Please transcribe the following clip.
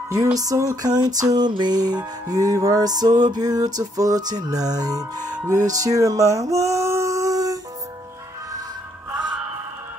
You're so kind to me. You are so beautiful tonight. Wish you were my wife.